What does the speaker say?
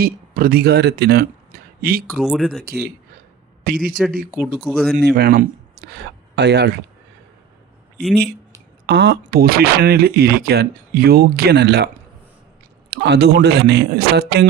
ഈ പ്രതികാരത്തിന്, ഈ ക്രൂരതയ്ക്ക് തിരിച്ചടി കൊടുക്കുക തന്നെ വേണം. അയാൾ ഇനി ആ പൊസിഷനിൽ ഇരിക്കാൻ യോഗ്യനല്ല. അതുകൊണ്ട് തന്നെ സത്യങ്ങൾ.